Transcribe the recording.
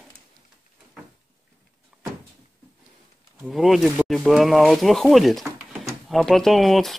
Вроде бы она вот выходит, а потом вот.